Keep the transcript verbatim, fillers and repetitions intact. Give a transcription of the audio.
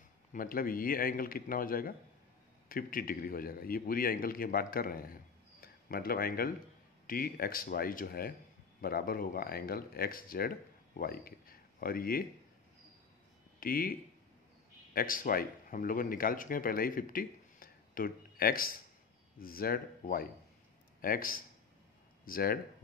मतलब ये एंगल कितना हो जाएगा, फिफ्टी डिग्री हो जाएगा। ये पूरी एंगल की हम बात कर रहे हैं, मतलब angle T x Y जो है बराबर होगा angle x Z Y के। और ये T x Y हम लोगों ने निकाल चुके हैं पहले ही फिफ्टी, तो X Z Y, X Z।